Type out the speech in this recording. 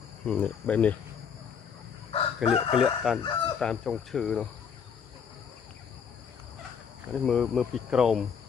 នេះបែបនេះកលៀកកលៀកតាមចុងឈើនោះនេះមើលពីក្រោម។